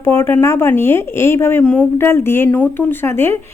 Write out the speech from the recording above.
পরোটা না বানিয়ে এইভাবে মুগ ডাল দিয়ে নতুন স্বাদের।